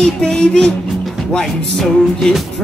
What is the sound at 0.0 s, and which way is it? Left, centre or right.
Music, centre.